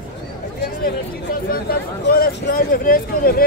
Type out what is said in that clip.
Tiene refresquitos, Fanta, cola, refresco, refresco.